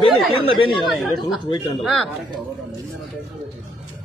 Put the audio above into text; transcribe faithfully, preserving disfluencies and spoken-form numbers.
ತೀರ್ನ ಬೆನಿ. ಹಾ.